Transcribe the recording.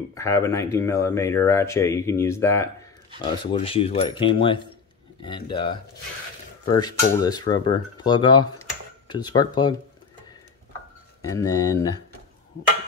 Have a 19 millimeter ratchet, you can use that. So we'll just use what it came with. And first pull this rubber plug off to the spark plug, and then